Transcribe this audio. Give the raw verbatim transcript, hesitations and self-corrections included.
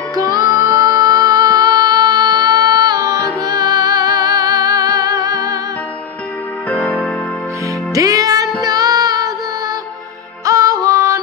Gåde. Det er noget over.